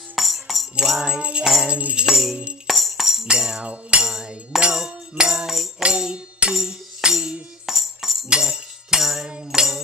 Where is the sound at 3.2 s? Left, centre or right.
Centre.